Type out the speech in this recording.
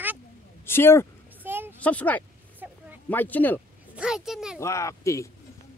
Share. Share. Subscribe. Subscribe. My channel. My channel. Okay.